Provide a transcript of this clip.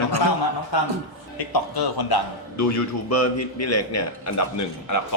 น้องตั้มอะน้องตั้ม TikToker คนดัง ดูยูทูบเบอร์พี่เล็กเนี่ย อันดับ1อันดับ